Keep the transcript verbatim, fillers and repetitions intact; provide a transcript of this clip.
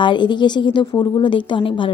আর এদিকে এসে কিন্তু ফুলগুলো দেখতে অনেক ভালো।